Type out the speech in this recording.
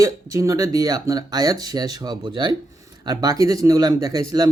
চিহ্নটা দিয়ে আপনার আয়াত শেষ হওয়া বোঝায়। আর বাকি যে চিহ্নগুলো আমি দেখাইছিলাম।